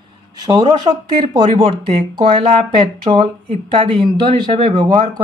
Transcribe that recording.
সৌরশক্তির পরিবর্তে কয়লা, পেট্রোল ইত্যাদি ইন্ধন হিসেবে ব্যবহার।